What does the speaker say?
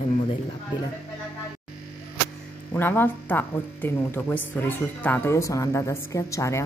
e modellabile. Una volta ottenuto questo risultato, io sono andata a schiacciare.